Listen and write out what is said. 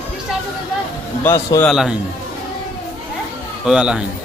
बस होए वाला है, होए वाला है।